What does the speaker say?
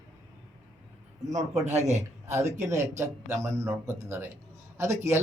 ನೋಡ್ಕೊಂಡ ಹಾಗೆ ಅದಕ್ಕಿಂತ ಹೆಚ್ಚಾಗಿ ನಮ್ಮನ್ನು ನೋಡ್ಕೊತಿದ್ದಾರೆ. ಅದಕ್ಕೆ.